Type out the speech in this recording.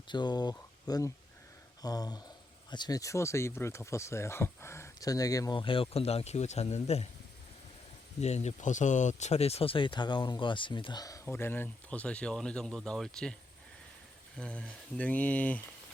쪽은 아침에 추워서 이불을 덮었어요. 저녁에 뭐 에어컨도 안 켜고 잤는데 이제 버섯철이 서서히 다가오는 것 같습니다. 올해는 버섯이 어느 정도 나올지 능이.